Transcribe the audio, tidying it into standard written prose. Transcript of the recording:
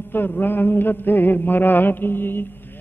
रांगते Marathi.